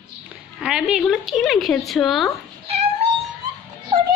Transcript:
আরবি, এগুলো কি লিখেছো?